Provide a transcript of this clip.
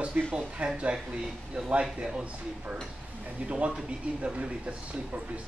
People tend to actually like their own sleepers, and you don't want to be in the really just sleeper business.